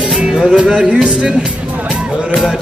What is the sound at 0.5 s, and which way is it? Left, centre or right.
Music, right.